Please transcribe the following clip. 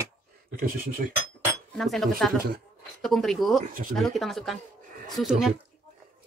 The consistency. 6 sendok besar tepung terigu. Lalu kita masukkan susunya.